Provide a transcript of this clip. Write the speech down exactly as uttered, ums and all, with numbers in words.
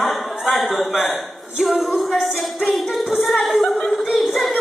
Встаньте від мене. Йой, глуха як пень, та й позирай у людей, вже.